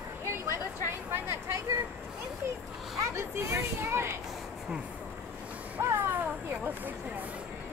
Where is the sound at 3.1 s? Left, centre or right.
Right.